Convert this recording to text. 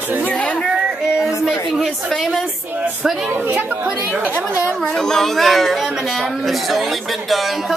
Xander is making his famous pudding, chocolate pudding, M&M, run, run, run, M&M. This has only been done.